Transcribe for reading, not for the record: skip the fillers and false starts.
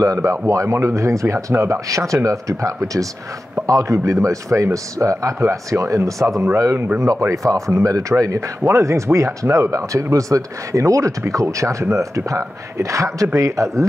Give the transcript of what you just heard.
Learn about wine. One of the things we had to know about Châteauneuf-du-Pape, which is arguably the most famous appellation in the southern Rhone, not very far from the Mediterranean. One of the things we had to know about it was that in order to be called Châteauneuf-du-Pape, it had to be at